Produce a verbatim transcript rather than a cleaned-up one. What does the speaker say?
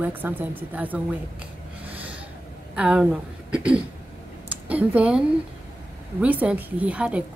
Works, sometimes it doesn't work. I don't know. And then recently he had a